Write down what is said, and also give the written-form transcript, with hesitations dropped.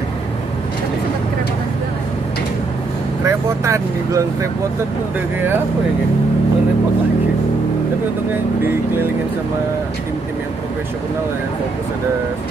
Tapi sempat kerepotan juga nggak? Kerepotan, dibilang kerepotan tuh udah kayak apa ya, bukan repot lagi. Tapi untungnya dikelilingin sama tim-tim yang profesional ya, fokus ada.